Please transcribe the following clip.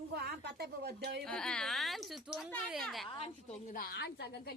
ஆன்சு தொங்குது எங்க. ஆன்ஸ் தொங்குது, ஆன்ஸ் அங்கங்க.